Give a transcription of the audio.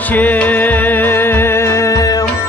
چھیم۔